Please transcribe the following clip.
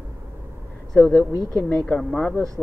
so that we can make our marvelous